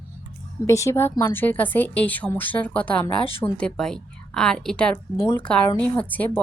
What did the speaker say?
বেশিরভাগ মানুষের কাছে এই সমস্যার কথা আমরা শুনতে পাই, আর এটার মূল কারণই হচ্ছে।